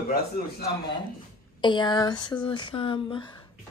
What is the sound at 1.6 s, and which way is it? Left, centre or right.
Speech, centre.